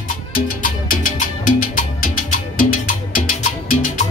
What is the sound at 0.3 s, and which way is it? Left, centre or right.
Salsa music, left.